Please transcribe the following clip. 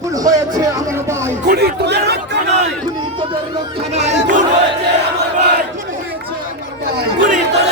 খুন হয়েছে আমার ভাই, খুনি তোদের রক্ষা নাই। খুনি তোদের রক্ষা নাই। খুন হয়েছে আমার ভাই, খুন হয়েছে আমার ভাই। খুনি।